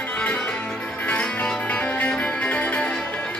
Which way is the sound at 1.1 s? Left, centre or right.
Centre.